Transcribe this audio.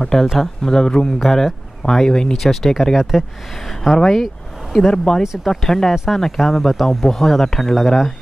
Hotel था, मतलब room घर है, वहीं नीचे स्टे कर गए थे। और भाई इधर बारिश इतना ठंड ऐसा है ना, क्या मैं बताऊँ, बहुत ज़्यादा ठंड लग रहा है।